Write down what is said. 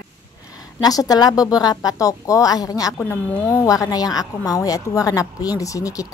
Nah, setelah beberapa toko akhirnya aku nemu warna yang aku mau, yaitu warna pink. Di sini kita